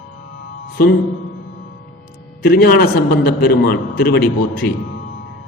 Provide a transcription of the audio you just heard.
திருஞான சம்பந்த பெருமான் திருவடி போற்றி.